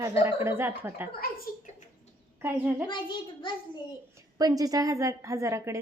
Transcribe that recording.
हजाराकडे जात होता. काय झालं? 45,000 हजाराकडे.